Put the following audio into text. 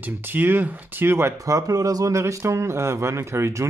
Mit dem Teal, Teal White Purple oder so in der Richtung. Vernon Carey Jr.